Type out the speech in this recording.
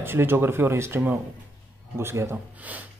Actually geography और history में घुस गया था।